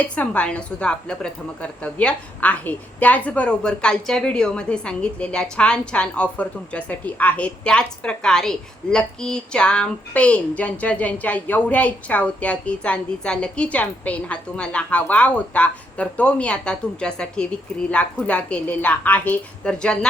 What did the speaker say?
सांभाळणं सुद्धा आपलं प्रथम कर्तव्य आहे. त्याचबरोबर कालच्या व्हिडिओमध्ये सांगितलेल्या छान छान ऑफर तुमच्यासाठी आहेत. त्याच प्रकारे lucky charm pen, ज्यांच्या ज्यांच्या एवढ्या इच्छा होत्या की चांदीचा lucky charm pen हा तुम्हाला हवा होता, तर तो मी आता तुमच्यासाठी विक्रीला खुला केलेला आहे. तर ज्यांना